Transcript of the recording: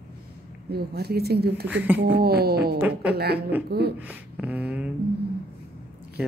Yo, mari kechingdum thu ke bo, kelang lo ko.